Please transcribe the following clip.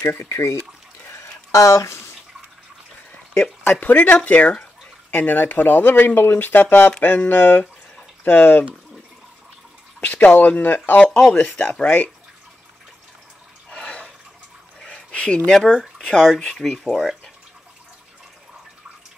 Trick or treat. I put it up there, and then I put all the Rainbow Loom stuff up, and the skull and all this stuff, right? She never charged me for it.